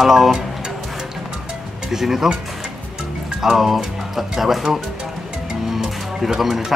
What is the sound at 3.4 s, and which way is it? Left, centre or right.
Speech, centre.